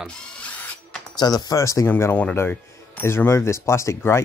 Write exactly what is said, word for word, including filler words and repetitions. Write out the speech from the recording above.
So the first thing I'm gonna wanna do is remove this plastic grate.